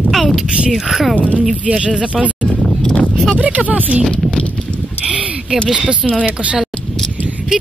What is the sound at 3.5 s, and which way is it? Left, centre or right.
Speech, right.